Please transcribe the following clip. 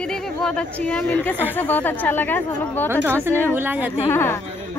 दीदी भी बहुत अच्छी है, मिलके सबसे बहुत अच्छा लगा है, सब लोग बहुत अच्छे हम तो हंसने में भुला जाते हैं। हाँ।